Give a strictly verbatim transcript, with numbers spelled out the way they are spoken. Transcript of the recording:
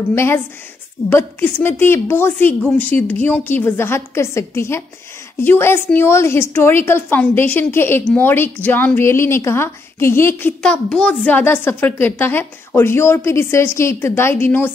महज बदकिस्मती बहुत सी गुमशुदगियों की वजाहत कर सकती है। U S naval historical foundation के एक मुअर्रिख जॉन रियली ने कहा कि ये खित्ता बहुत ज़्यादा सफ़र करता है और यूरोपीय रिसर्च के इब्तदाई दिनों।